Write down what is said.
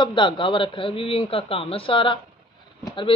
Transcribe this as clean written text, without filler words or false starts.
सब धागा वर्क है, वीविंग का काम है सारा। और